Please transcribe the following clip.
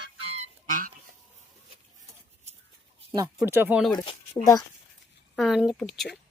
എന്നാ പിടിച്ചോ, ഫോണ് പിടി. ഇതാ ആണിനെ പിടിച്ചു.